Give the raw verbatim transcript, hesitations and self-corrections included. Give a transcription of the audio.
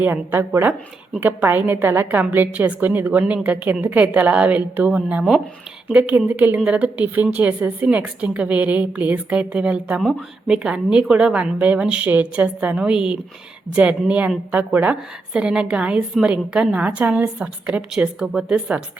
అంతా కూడా ఇంకా పైన అయితే అలా కంప్లీట్ చేసుకొని ఇదిగోండి ఇంకా కిందకైతే అలా వెళ్తూ ఉన్నాము. ఇంకా కిందకి వెళ్ళిన తర్వాత టిఫిన్ చేసేసి నెక్స్ట్ ఇంకా వేరే ప్లేస్కి అయితే వెళ్తాము. మీకు అన్నీ కూడా one by one share చేస్తాను ఈ జర్నీ అంతా కూడా, సరేనా గాయస్? మరి ఇంకా నా ఛానల్ని సబ్స్క్రైబ్ చేసుకోకపోతే సబ్స్క్రైబ్.